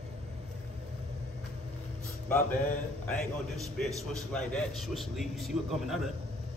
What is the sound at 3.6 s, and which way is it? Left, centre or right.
A man's voice, centre.